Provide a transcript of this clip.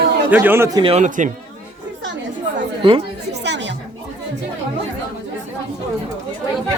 여기 어느 팀이야, 어느 팀? 13이요. 응? 13이요.